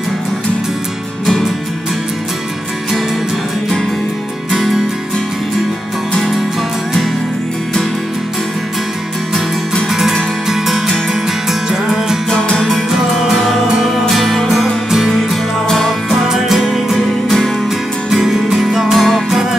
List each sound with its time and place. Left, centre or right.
4.6 s music: centre
9.8 s music: centre
11.7 s music: centre
12.3 s music: left
14.0 s music: centre
16.1 s music: centre
17.6 s music: centre